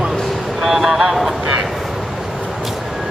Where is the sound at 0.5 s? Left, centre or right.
Centre.